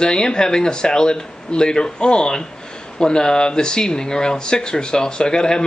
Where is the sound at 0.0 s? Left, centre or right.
Left.